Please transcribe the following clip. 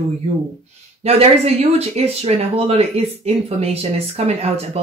You. Now, there is a huge issue and a whole lot of information is coming out about.